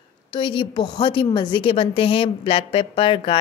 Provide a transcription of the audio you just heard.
तो ये बहुत ही मज़े के बनते हैं। Black pepper,